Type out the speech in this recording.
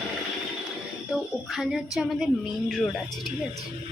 তো ওখানে হচ্ছে আমাদের মেইন রোড আছে, ঠিক আছে।